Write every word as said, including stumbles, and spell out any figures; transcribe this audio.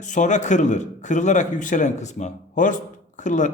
Sonra kırılır. Kırılarak yükselen kısma horst, kırıla-